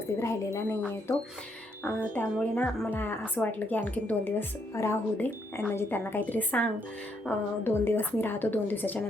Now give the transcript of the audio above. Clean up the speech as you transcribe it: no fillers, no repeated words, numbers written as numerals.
राहिलेला नाही आहे तो. त्यामुळे ना मला असं वाटलं की आणखीन 2 दिवस राहू दे, म्हणजे त्यांना काहीतरी सांग, 2 दिवस मी राहतो, 2 दिवसाच्या.